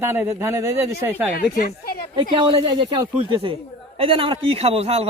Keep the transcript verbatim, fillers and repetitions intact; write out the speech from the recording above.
ধানে ধানে এই যে শেষ হয়ে গেছে, দেখছেন এই কেবল এই যে- এই যে কেবল ফুলতেছে। এই যে আমরা কি খাবো ঝাল।